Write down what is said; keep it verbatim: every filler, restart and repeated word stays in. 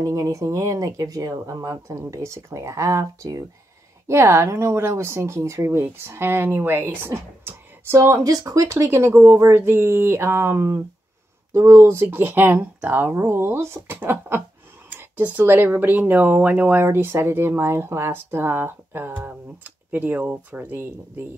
Anything in, that gives you a month and basically a half to, yeah, I don't know what I was thinking, three weeks. Anyways, so I'm just quickly going to go over the, um, the rules again, the rules, just to let everybody know. I know I already said it in my last uh, um, video for the, the